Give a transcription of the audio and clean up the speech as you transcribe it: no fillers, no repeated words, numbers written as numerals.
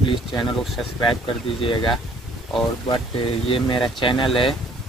Please channel को subscribe कर दीजिएगा। और बट ये मेरा चैनल है।